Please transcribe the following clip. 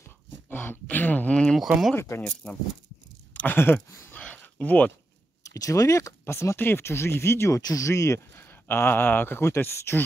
Ну, не мухоморы, конечно. Вот. И человек, посмотрев чужие видео, чужие, какой-то.